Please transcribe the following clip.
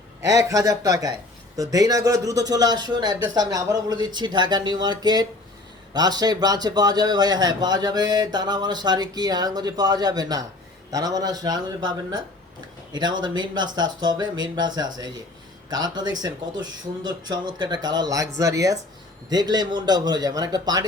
1000 টাকায়। তো দেরি না করে দ্রুত চলে আসুন। অ্যাড্রেসটা আমি আবারও বলে দিচ্ছি, ঢাকা নিউ মার্কেট, রাজশাহী ব্রাঞ্চে পাওয়া যাবে ভাইয়া? হ্যাঁ, পাওয়া যাবে। তানাবানা শাড়ি কি নারায়ণগঞ্জে পাওয়া যাবে? না, তানাবানা নারায়ণগঞ্জে পাবেন না, এটা আমাদের মেইন ব্রাঞ্চে আসতে হবে, মেইন ব্রাঞ্চে আছে। এই যে কালারটা দেখছেন কত সুন্দর চমৎকার একটা কালার, লাক্সারিয়াস, দেখলেই মনটা ভরে যায়, মানে একটা পার্টি।